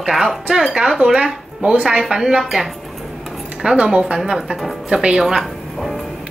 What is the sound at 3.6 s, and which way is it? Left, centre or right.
Speech, centre.